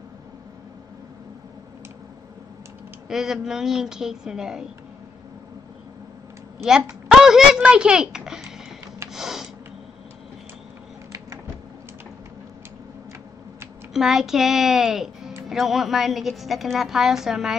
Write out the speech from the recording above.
There's a million cakes in there. Yep. Oh, here's my cake! My cake. I don't want mine to get stuck in that pile, so I might